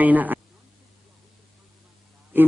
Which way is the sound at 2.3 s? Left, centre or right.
Right.